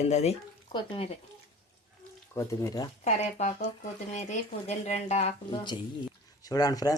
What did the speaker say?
ఏంది? కొత్తిమీర. కొత్తిమీర. కరివేపాకు, కొత్తిమీర, పుదీనా రెండు ఆకులు. చెయ్యి. చూడండి ఫ్రెండ్స్.